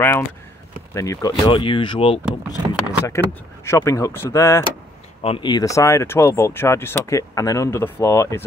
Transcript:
Round. Then you've got your usual, oh, excuse me a second, shopping hooks are there on either side, a 12-volt charger socket, and then under the floor is